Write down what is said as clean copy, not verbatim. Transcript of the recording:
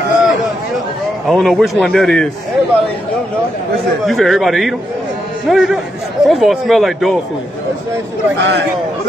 I don't know which one that is. Everybody eat them, though. You said everybody eat them? No, you don't. First of all, it smell like dog food.